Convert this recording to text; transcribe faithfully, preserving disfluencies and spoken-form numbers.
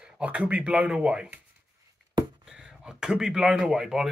I could be blown away. I could be blown away by